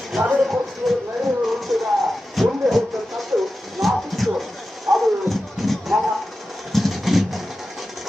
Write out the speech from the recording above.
ಮುಂದೆ ಹೋದಂಥದ್ದು ನಾಸಿಕ್. ಅದು ನಮ್ಮ.